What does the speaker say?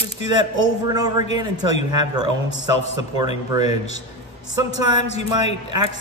Just do that over and over again until you have your own self-supporting bridge. Sometimes you might